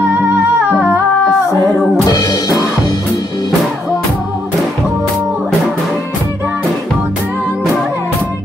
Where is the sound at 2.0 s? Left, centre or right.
Left.